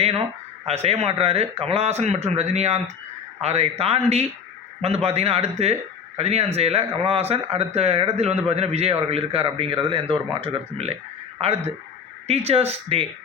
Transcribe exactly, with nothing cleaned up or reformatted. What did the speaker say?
செய்யணும், அதை செய்ய மாட்டுறாரு. கமலஹாசன் மற்றும் ரஜினிகாந்த் அதை தாண்டி வந்து பார்த்தீங்கன்னா அடுத்து ரஜினிகாந்த் செய்யலை, கமலஹாசன் அடுத்த இடத்தில் வந்து பார்த்தீங்கன்னா விஜய் அவர்கள் இருக்கார் அப்படிங்கிறதுல எந்த ஒரு மாற்று கருத்தும் இல்லை. அடுத்து டீச்சர்ஸ் டே.